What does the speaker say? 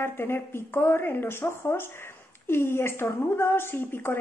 Tener picor en los ojos y estornudos y picor.